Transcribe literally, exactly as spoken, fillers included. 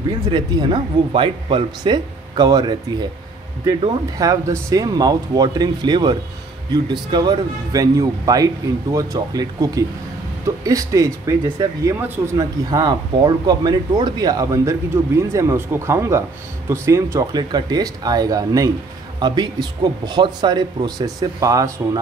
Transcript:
Beans रहती है ना, वो वाइट पल्प से कवर रहती है। They don't have the same mouth watering flavour you discover when you bite into a chocolate cookie. तो इस स्टेज पे जैसे आप ये मत सोचना कि हाँ पॉड को अब मैंने तोड़ दिया, अब अंदर की जो बीन्स है मैं उसको खाऊंगा तो सेम चॉकलेट का टेस्ट आएगा, नहीं, अभी इसको बहुत सारे प्रोसेस से पास होना।